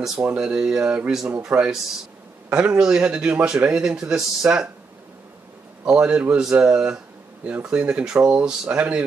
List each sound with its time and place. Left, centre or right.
0.0 s speech: centre
5.9 s speech: centre